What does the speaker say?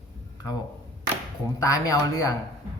เขาบอก ผมตายไม่เอาเรื่อง